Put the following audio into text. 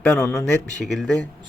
Ben onu net bir şekilde